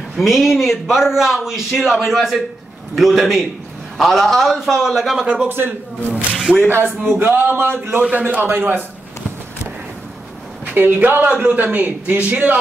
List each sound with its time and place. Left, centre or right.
0.2 s a man's voice: centre
5.2 s a man's voice: right
5.5 s a man's voice: right
8.0 s a man's voice: right
8.5 s a man's voice: right
10.6 s a sound: right
11.2 s a man's voice: right